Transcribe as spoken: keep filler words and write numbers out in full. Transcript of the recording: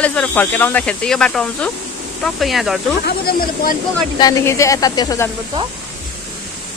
कलेजबाट फर्केर आउँदाखेरि चाहिँ यो बाटो आउँछु, टक्क यहाँ झर्छु, त्यहाँदेखि चाहिँ यता तेर्सो जानुपर्छ।